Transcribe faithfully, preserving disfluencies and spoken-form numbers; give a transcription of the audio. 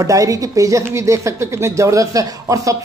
Diary के pages भी देख सकते हो कितने जबरदस्त है। और सब।